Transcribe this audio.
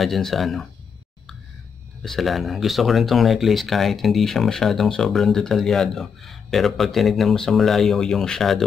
Dyan sa ano, kasalanan. Gusto ko rin tong necklace kahit hindi siya masyadong sobrang detalyado. Pero pag tinignan mo sa malayo, yung shadow.